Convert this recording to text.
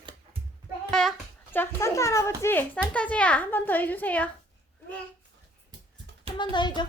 자, 산타 할아버지, 산타제야, 한 번 더 해주세요. 네. 한 번 더 해줘.